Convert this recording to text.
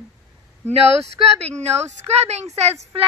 No scrubbing, no scrubbing, says